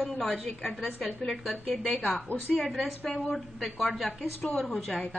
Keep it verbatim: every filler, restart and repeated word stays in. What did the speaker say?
Logic address calculate करके देगा, उसी एड्रेस पे वो रिकॉर्ड जाके स्टोर हो जाएगा।